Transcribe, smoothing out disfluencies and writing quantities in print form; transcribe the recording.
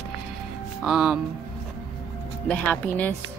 The happiness.